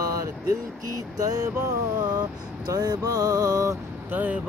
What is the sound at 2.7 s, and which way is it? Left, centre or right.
Mantra, right.